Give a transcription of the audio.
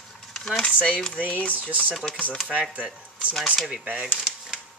And I saved these just simply because of the fact that it's a nice heavy bag.